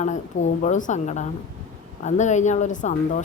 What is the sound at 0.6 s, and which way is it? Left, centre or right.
Speech, left.